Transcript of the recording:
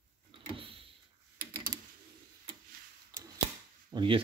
Und jetzt